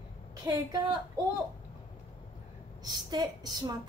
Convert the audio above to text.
怪我をしてしまっ